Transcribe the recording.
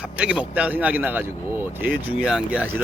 갑자기 먹다가 생각이 나가지고 제일 중요한 게 사실은.